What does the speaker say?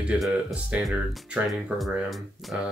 Did a standard training program.